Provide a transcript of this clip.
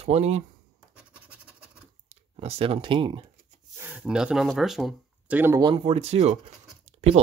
20, and a 17. Nothing on the first one. Ticket number 142. People